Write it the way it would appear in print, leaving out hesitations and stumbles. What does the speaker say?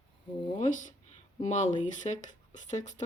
Ось малий секстакорд.